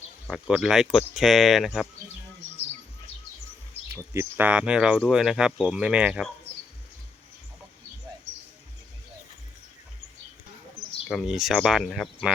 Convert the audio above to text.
ฝากกดไลค์กดแชร์นะครับ กดติดตามให้เราด้วยนะครับ ผมแม่ๆครับ ก็มีชาวบ้านนะครับมา